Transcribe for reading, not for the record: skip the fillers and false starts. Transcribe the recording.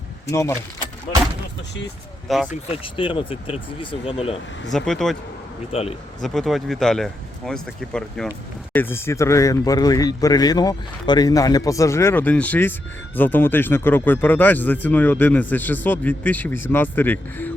Номер. 096 814 38 00. Запитувати. Віталій. Запитувати Віталія. Ось такий партнер. Це Citroen Berlingo, оригінальний пасажир 1.6 з автоматичною коробкою передач за ціною 11 600, 2018 рік.